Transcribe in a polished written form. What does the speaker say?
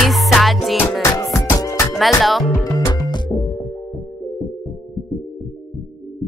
Eastside Demons. Mellow.